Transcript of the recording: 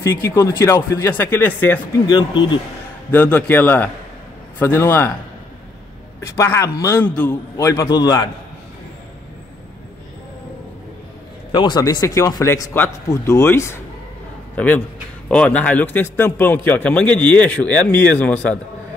Fique quando tirar o filtro já sai aquele excesso pingando tudo, dando aquela, fazendo uma, esparramando óleo para todo lado. Então, moçada, esse aqui é uma Flex 4x2, tá vendo? Ó, na Hilux tem esse tampão aqui, ó, que a manga de eixo é a mesma, moçada.